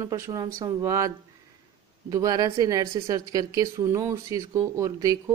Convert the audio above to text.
परशुराम संवाद दोबारा से नेट से सर्च करके सुनो उस चीज़ को और देखो।